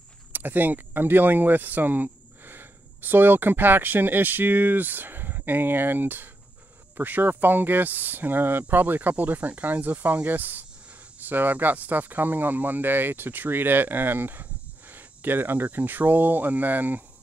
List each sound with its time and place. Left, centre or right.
0.3 s speech: right